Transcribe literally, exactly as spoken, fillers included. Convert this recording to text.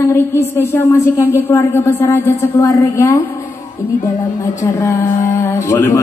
Riki spesial masih kangge keluarga besar aja sekeluarga. Ini dalam acara.